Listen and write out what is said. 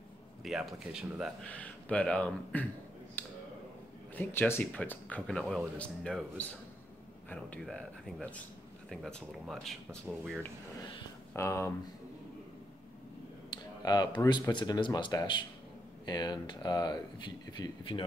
The application of that. But I think Jesse puts coconut oil in his nose. I don't do that. I think that's a little much. That's a little weird. Bruce puts it in his mustache, and if you